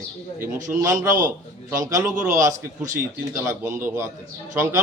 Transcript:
এই মুসলমানরাও, সংখ্যালঘুরাও আজকে খুশি তিন তালাক বন্ধ হওয়াতে। সংখ্যা।